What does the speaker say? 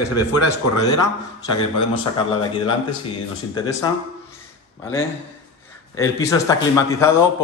Que se ve fuera es corredera, o sea que podemos sacarla de aquí delante si nos interesa, ¿vale? El piso está climatizado.